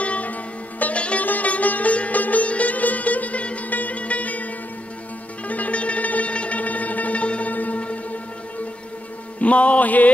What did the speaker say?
ماه.